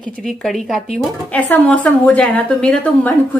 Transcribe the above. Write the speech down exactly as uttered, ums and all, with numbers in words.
खिचड़ी कड़ी खाती हूँ। ऐसा मौसम हो जाए ना तो मेरा तो मन खुश।